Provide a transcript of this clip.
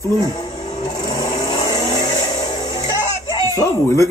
Flew. It's over with. Look.